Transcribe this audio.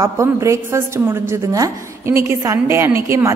அப்போ பிரேக்ஃபாஸ்ட் முடிஞ்சுதுங்க. இன்னைக்கு சண்டே அன்னைக்கு.